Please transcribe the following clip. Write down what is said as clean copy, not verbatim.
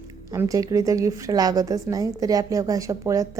आमच्या इकडे तर गिफ्ट लागतच नाही, तरी आपल्या अशा पोळ्या.